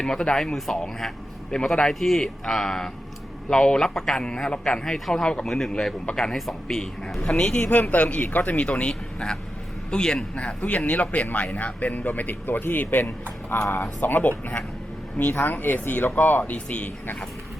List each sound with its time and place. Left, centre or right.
0.0 s speech: centre